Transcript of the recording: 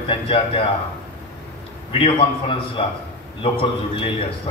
त्यांच्या त्या व्हिडिओ कॉन्फरन्सला लोक जुडलेले असतात.